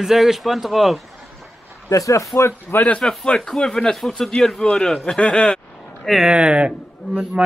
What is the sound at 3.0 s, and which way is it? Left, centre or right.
A man's voice, centre.